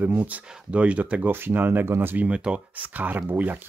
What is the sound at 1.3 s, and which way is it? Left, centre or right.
Speech, right.